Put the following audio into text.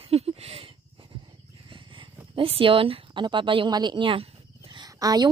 Tapos yun, ano pa ba yung mali niya? Yung